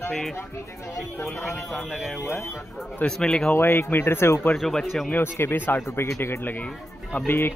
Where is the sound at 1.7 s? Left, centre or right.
Centre.